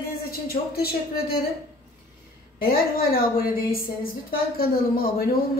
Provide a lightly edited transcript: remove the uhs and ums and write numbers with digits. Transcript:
İzlediğiniz için çok teşekkür ederim. Eğer hala abone değilseniz lütfen kanalıma abone olmayı